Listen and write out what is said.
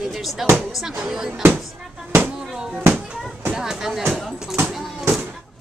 Leaders daw po sa ngayon. Tapos tomorrow, lahatan na lang po pang.